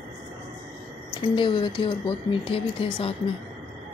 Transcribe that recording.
ठंडे हुए थे और बहुत मीठे भी थे साथ में।